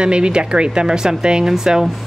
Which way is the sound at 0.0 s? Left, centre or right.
Right.